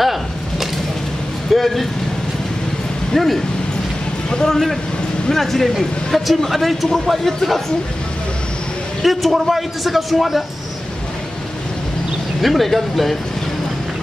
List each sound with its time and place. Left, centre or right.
0.0 s a sound: centre
1.5 s speech: centre
3.1 s speech: centre
4.3 s a man's voice: centre
5.3 s speech: centre
9.0 s speech: centre
12.4 s speech: centre